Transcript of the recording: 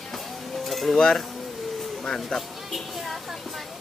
Udah keluar, mantap.